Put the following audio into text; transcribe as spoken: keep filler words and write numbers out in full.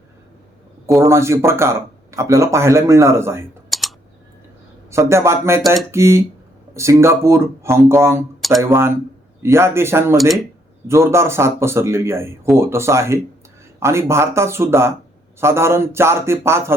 कोरोनाचे प्रकार आपल्याला पाहायला मिळणारच आहेत. सध्या बातम्या येत आहेत की सिंगापूर, हाँगकाँग, तैवान या देशांमध्ये जोरदार साथ पसरलेली आहे. हो, तसं आहे. आणि भारतात सुद्धा साधारण चार ते पाच.